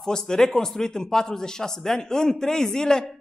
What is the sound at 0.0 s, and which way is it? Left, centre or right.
A man's voice, centre.